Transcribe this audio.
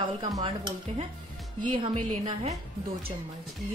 चावल का मांड बोलते हैं, ये हमें लेना है 2 चम्मच।